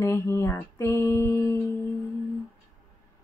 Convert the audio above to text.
नहीं आते।